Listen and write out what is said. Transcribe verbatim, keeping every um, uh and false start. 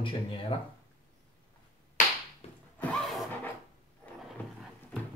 Cerniera.